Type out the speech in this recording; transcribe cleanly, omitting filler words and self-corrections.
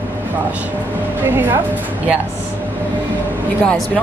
Gosh. Did you hang up? Yes. You guys, we don't.